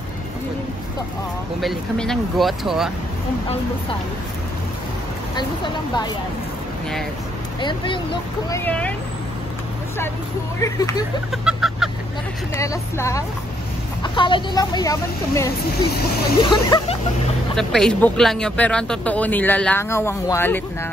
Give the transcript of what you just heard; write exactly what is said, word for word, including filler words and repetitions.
Totoo. Bumili kami ng goto. And almusal. Almusal ng bayan. Yes. Ayan po yung look ko ngayon. Masyadong poor. Nakachinelas lang. Akala nyo lang mayaman kami. Sa Facebook lang yun. Sa Facebook lang yun. Pero ang totoo, nilalangaw ang wallet na.